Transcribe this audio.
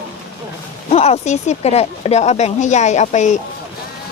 เอา40ก็ได้ เดี๋ยวเอาแบ่งให้ยายเอาไป